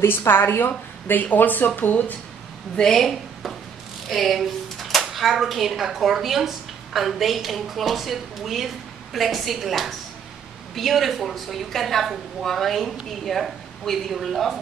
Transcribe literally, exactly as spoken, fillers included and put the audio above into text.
This patio, they also put the um, hurricane accordions, and they enclose it with plexiglass. Beautiful, so you can have wine here with your loved.